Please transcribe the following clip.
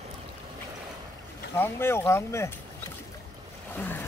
강매요, 강매.